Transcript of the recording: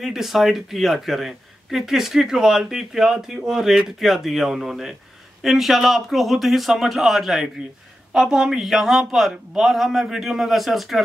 Decide किया करें कि किसकी क्वालिटी क्या थी और रेट क्या दिया उन्होंने। इंशाल्लाह आपको खुद ही समझ आ जाएगी। अब हम यहाँ पर बारहा मैं वीडियो में वैसे अर्ज कर।